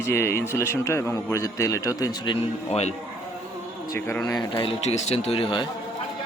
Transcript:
যে ইনসুলেশনটা এবং উপরে যে তেল, এটাও তো ইনসুলিন অয়েল, যে কারণে ডাইইলেকট্রিক স্ট্রেন তৈরি হয়।